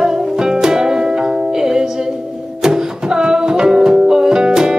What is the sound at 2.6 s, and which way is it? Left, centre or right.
Music, centre.